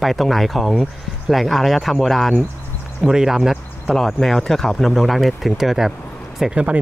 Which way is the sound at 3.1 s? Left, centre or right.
Centre.